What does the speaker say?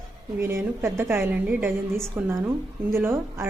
ఇవి నేను పెద్ద కాయలండి, డజన్ తీసుకున్నాను. ఇందులో అర